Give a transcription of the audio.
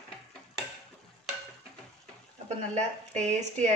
അപ്പം നല്ല ടേസ്റ്റി.